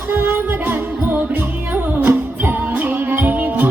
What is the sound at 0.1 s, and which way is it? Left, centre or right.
Music, right.